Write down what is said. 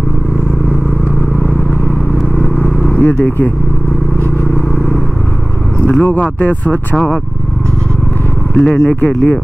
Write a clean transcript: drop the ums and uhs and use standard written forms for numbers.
ये देखिए लोग आते हैं स्वच्छ हवा लेने के लिए।